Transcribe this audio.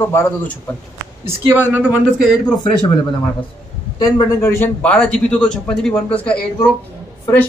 12 256। इसके बाद मैंने वन प्लस का 8 pro fresh available है हमारे पास, 10 button condition, 12 GB 256 GB, one plus का 8 प्रो फ्रेश।